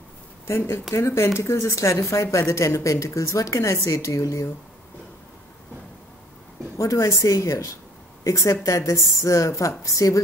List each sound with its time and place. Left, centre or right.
0.9 s speech: left
6.8 s a woman's voice: left